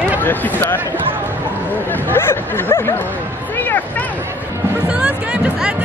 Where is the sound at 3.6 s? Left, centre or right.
Left.